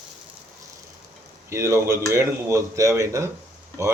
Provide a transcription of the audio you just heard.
இதில் உங்களுக்கு வேணுங்கும் போது தேவைன்னா.